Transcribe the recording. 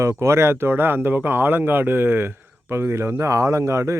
கோரையாத்தோட அந்த பக்கம் ஆலங்காடு பகுதியில் வந்து ஆலங்காடு